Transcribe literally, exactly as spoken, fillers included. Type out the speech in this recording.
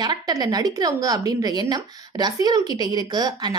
கேரக்டர்ல நடிக்கிறவங்க அப்படின்ற எண்ணம் ரசிகர்கள் கிட்ட இருக்கு. அண்ட்.